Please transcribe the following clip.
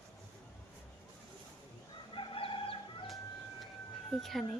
এখানে।